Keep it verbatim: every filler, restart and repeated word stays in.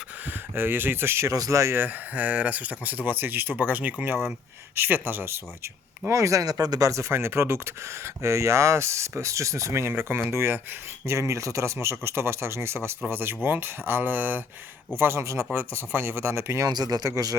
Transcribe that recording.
E, Jeżeli coś się rozleje, e, raz już taką sytuację gdzieś tu w bagażniku miałem. Świetna rzecz, słuchajcie. No moim zdaniem naprawdę bardzo fajny produkt. E, Ja z, z czystym sumieniem rekomenduję. Nie wiem, ile to teraz może kosztować, także nie chcę was wprowadzać w błąd, ale uważam, że naprawdę to są fajnie wydane pieniądze, dlatego że